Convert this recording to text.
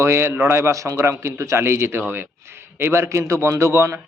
হয়ে লড়াই বা সংগ্রাম কিন্তু চালিয়ে যেতে হবে। এবার কিন্তু বন্ধুগণ,